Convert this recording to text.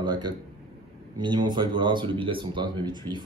Like a minimum $5, a little bit less sometimes, maybe 3,